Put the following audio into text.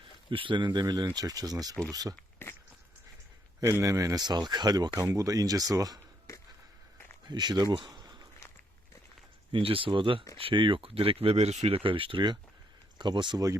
Üstlerinin demirlerini çakacağız nasip olursa. Eline emeğine sağlık. Hadi bakalım, bu da ince sıva. İşi de bu. İnce sıvada şeyi yok. Direkt Weber'i suyla karıştırıyor. Kaba sıva gibi.